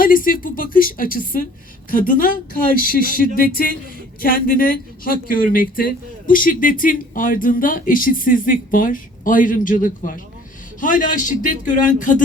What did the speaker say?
Maalesef bu bakış açısı kadına karşı şiddeti kendine hak görmekte. Bu şiddetin ardında eşitsizlik var, ayrımcılık var. Hala şiddet gören kadın.